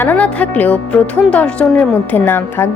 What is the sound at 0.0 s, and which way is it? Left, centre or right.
A woman's voice, centre.